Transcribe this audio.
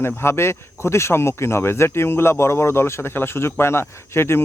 ভাবে ক্ষতির সম্মুখীন হবে। যে টিমগুলো বড় বড় দলের সাথে খেলার সুযোগ পায় না, সেই টিম।